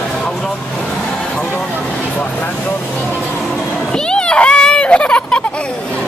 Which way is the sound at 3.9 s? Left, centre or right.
Centre.